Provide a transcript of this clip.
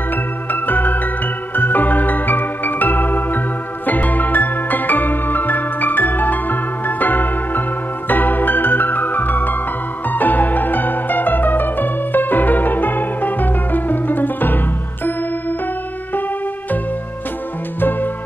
(no speech)